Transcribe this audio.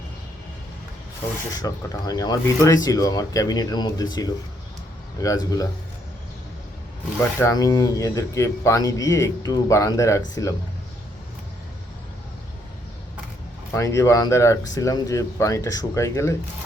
সর্বশেষ রক্ষাটা হয়নি। আমার ভিতরেই ছিল, আমার ক্যাবিনেটের মধ্যে ছিল গাছগুলা, বাট আমি এদেরকে পানি দিয়ে একটু বারান্দায় রাখছিলাম, পানি দিয়ে বারান্দায় রাখছিলাম যে পানিটা শুকাই গেলে।